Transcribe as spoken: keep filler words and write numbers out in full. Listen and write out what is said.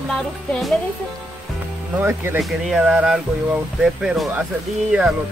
Usted me dice. No, es que le quería dar algo yo a usted, pero hace días lo